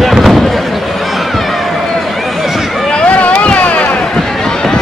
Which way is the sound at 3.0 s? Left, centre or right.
Left.